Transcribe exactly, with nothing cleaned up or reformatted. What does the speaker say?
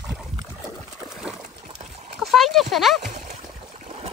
Go find it, Finnick.